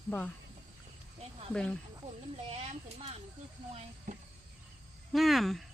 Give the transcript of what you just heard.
บ่ แต่ถ้า เบิ่ง อันโค้งแหลมๆขึ้นมามันคือหน่วย งาม